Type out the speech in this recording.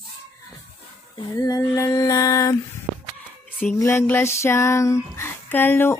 La la la. Siglagla siyang kalu.